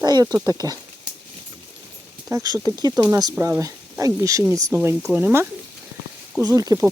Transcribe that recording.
Та й ото таке. Так що такі то в нас справи. Так більше ніц новенького нема. Козульки.